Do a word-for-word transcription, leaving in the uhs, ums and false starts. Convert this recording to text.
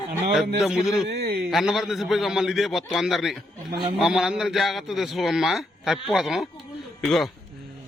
పెద్ద ముదురు అన్నవరం తీసుకుపోయి మమ్మల్ని ఇదే మొత్తం అందరినీ మమ్మల్ని అందరినీ జాగ్రత్త తీసుకోమ్మా, తప్పిపోతాం. ఇగో.